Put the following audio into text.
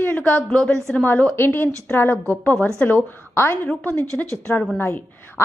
ఏళ్లుగా గ్లోబల్ సినిమాలో ఇండియన్ చిత్రాల గొప్ప వరుసలో ఆయన రూపొందించిన చిత్రాలు ఉన్నాయి.